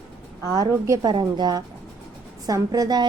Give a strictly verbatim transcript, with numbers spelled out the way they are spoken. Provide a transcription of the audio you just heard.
ఆరోగ్యపరంగా సంప్రదాయ.